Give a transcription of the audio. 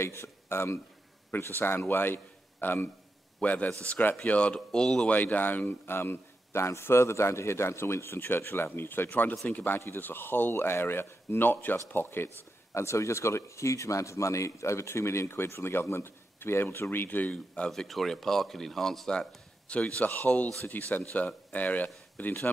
Princess Anne Way, where there's a scrapyard, all the way down, further down to here, down to Winston Churchill Avenue. So trying to think about it as a whole area, not just pockets. And so we just got a huge amount of money, over 2 million quid from the government, to be able to redo Victoria Park and enhance that. So it's a whole city centre area. But in terms